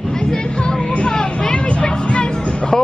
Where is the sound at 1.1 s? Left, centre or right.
Left.